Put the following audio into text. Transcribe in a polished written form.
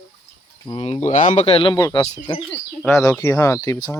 आंबा काय लंबोळ का असतं का राधा की? हां, ते बी सांग.